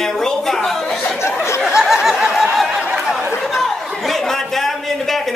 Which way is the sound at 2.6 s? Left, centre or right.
Right.